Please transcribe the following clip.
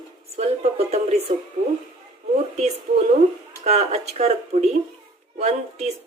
ಸ್ವಲ್ಪ ಕೊತ್ತಂಬರಿ ಸೊಪ್ಪು, 3 ಟೀ ಸ್ಪೂನು ಅಚ್ಕಾರದ ಪುಡಿ, 1 ಟೀ.